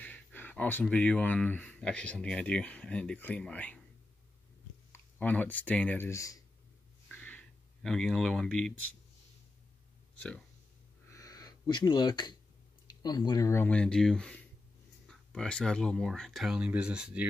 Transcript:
Awesome video on actually something I do. I need to clean my, I don't know what stain that is. I'm getting low on beads. So, wish me luck on whatever I'm going to do. But I still have a little more tiling business to do.